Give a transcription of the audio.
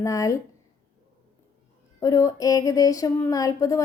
എന്നാൽ ഒരു ഏകദേശം 40.